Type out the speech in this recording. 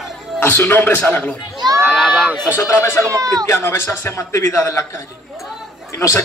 A su nombre sea la gloria. Alabanza. Nosotros a veces como cristianos, a veces hacemos actividades en la calle y no se